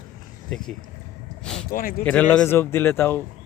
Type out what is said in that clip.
দেখি। তো অনেক দূর। এটার লগে যোগ দিলে তাও।